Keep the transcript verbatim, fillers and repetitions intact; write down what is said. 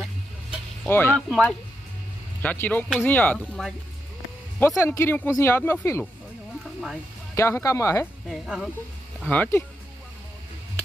Olha. Arranco mais. Já tirou o cozinhado. Mais. Você não queria um cozinhado, meu filho? Eu arranco mais. Quer arrancar mais, é? É, arranco. Arranque.